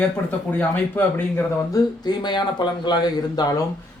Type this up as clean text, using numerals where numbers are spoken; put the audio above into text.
ஏற்படுத்தக்கூடிய அமைப்பு அப்படிங்கிறத வந்து தீமையான பலன்களாக இருந்தாலும்.